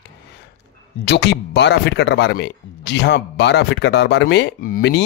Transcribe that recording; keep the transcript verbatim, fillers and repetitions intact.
जो कि बारह फीट कटर बार में, जी हां बारह फीट कटर बार में मिनी।